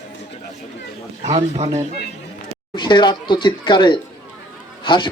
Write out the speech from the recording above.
ধান ভানেন। মানুষের আত্মচিৎকারে।